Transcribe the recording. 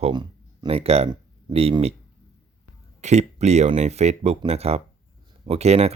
ผมในการรีมิก คลิปเปลี่ยวใน Facebook นะครับ โอเคนะ